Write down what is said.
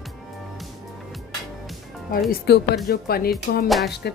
और इसके ऊपर जो पनीर को हम मैश कर।